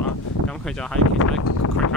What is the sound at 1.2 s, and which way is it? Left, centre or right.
Speech, left.